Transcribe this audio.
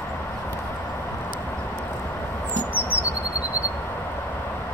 (no speech)